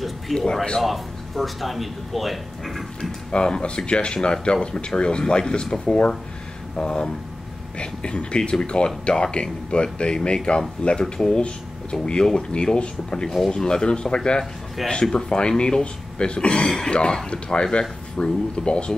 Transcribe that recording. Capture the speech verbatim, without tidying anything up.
Just peel right off first time you deploy it. Um, a suggestion, I've dealt with materials like this before. Um, in pizza we call it docking, but they make um, leather tools. It's a wheel with needles for punching holes in leather and stuff like that. Okay. Super fine needles. Basically, you dock the Tyvek through the balsa.